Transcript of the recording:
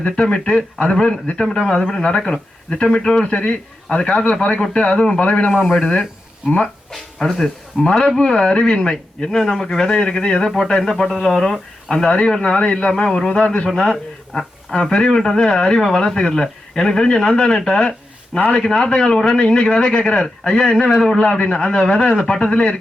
திட்டமிட்டு அதுபடி திட்டமிட்டாமல் அதுபடி நடக்கணும். திட்டமிட்டோடும் சரி, அது காற்றுல பறக்க விட்டு அதுவும் பலவீனமாக போயிடுது. அடுத்து மரபு அறிவின்மை. என்ன நமக்கு விதை இருக்குது, எதை போட்டால் எந்த பட்டத்தில் வரும், அந்த அறிவு நாளே இல்லாமல். ஒரு உதாரணத்துக்கு சொன்னால், பெரியவன்றது அறிவை வளர்த்துக்கிறதுல. எனக்கு தெரிஞ்ச நந்தானட்ட நாளைக்கு நாத்தங்கால் விட்றேன்னு இன்னைக்கு விதை கேட்குறாரு, ஐயா என்ன விதை விடலாம் அப்படின்னு. அந்த விதை அந்த பட்டத்திலே இருக்கு.